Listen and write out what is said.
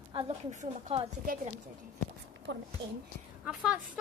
I was looking through my cards to get them, so I put them in. I thought.